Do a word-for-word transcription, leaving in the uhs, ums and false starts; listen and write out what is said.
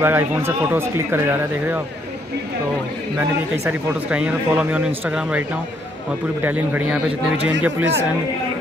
IPhone से photos click करे जा रहा है, देख रहे हो आप। तो मैंने भी कई सारी फ़ोटोज़ कराई हैं, तो follow me on Instagram right now. और पूरी बटालियन खड़ी है यहाँ पे, जितने भी जे एंड के पुलिस एंड।